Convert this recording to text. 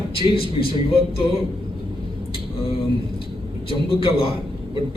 Change me. So ಇವತ್ತು ಜಂಬಕ್ಕಲ್ಲ, but.